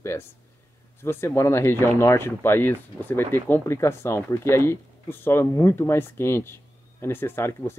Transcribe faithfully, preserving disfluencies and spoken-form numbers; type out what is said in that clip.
Pés. Se você mora na região norte do país, você vai ter complicação, porque aí o sol é muito mais quente. É necessário que você